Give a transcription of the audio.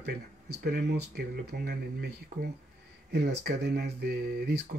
Pena. Esperemos que lo pongan en México en las cadenas de discos.